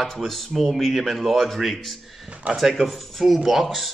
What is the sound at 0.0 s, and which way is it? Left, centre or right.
Speech, centre.